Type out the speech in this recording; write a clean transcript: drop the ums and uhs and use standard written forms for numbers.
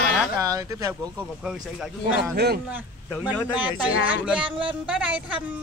Bài hát tiếp theo của cô Ngọc Hương sẽ gửi chúng ta tưởng nhớ tới nghệ sĩ Vũ Linh. Giang lên tới đây thăm.